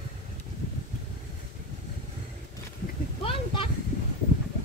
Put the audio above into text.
Panta.